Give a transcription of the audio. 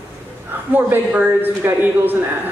More big birds, we've got eagles and